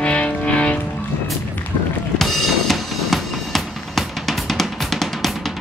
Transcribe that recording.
(no speech)